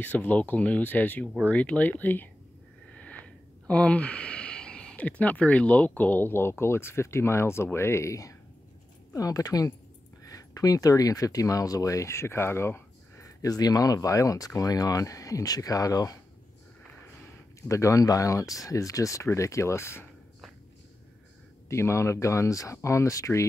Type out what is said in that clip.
Piece of local news has you worried lately? It's not very local. It's 50 miles away. Between 30 and 50 miles away, Chicago, is the amount of violence going on in Chicago. The gun violence is just ridiculous. The amount of guns on the street.